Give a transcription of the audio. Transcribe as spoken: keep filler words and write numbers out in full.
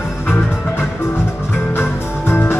(no speech)